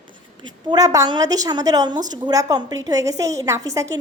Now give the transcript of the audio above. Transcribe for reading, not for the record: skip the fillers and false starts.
পুরা বাংলাদেশ আমাদের অলমোস্ট ঘোরা কমপ্লিট হয়ে গেছে। এই নাফিসাকে।